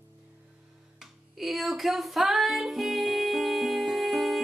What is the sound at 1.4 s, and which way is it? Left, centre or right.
Music, centre.